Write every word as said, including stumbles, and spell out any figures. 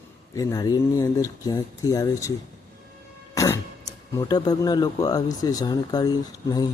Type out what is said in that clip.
એ નારિયેળની અંદર ક્યાંથી આવે છે? મોટાભાગના લોકો આ વિશે જાણકારી નહીં.